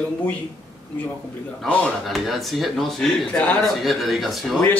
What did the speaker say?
Un Bulli, mucho más complicado. No, la calidad exige, no, sí, exige dedicación. Bulli.